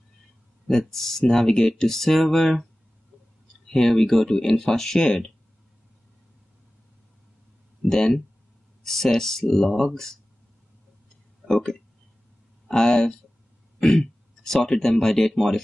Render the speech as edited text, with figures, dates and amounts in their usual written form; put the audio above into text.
Let's navigate to server. Here we go to infra shared, then syslogs. Okay, I've sorted them by date modified.